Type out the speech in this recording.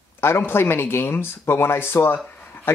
I don't play many games, but when I saw, I